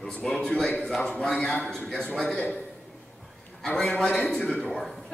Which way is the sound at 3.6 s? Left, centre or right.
Centre.